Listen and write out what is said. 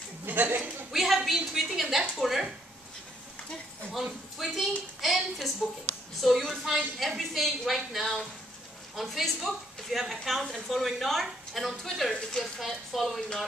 We have been tweeting in that corner, on tweeting and Facebooking. So you will find everything right now on Facebook if you have account and following NAR, and on Twitter if you're following NAR.